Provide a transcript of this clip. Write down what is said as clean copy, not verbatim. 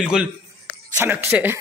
बिल्कुल सनक से।